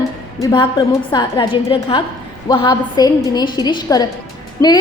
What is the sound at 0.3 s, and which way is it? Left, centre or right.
A woman's voice, centre.